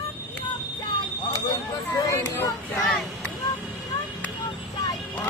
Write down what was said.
নিয়োগ চাই। নিয়োগ চাই। নিয়োগ, নিয়োগ, নিয়োগ চাই।